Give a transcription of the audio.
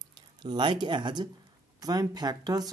Like as prime factors.